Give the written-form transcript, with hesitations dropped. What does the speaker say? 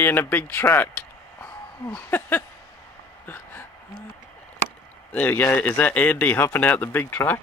In a big truck. There we go. Is that Andy hopping out the big truck?